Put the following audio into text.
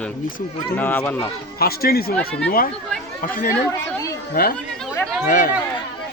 নিচু। না, আবার না। ফার্স্টে নিচু বসে নয়, ফার্স্টে নেই। হ্যাঁ হ্যাঁ।